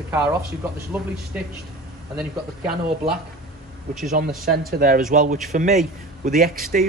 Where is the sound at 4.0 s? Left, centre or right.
Right.